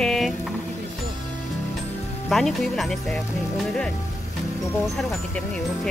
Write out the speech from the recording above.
많이 구입은 안 했어요. 오늘은 요거 사러 갔기 때문에 이렇게.